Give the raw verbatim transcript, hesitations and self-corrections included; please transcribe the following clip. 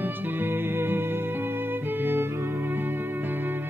Take you.